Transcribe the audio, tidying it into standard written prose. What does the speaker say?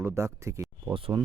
দাগ থেকে পচন।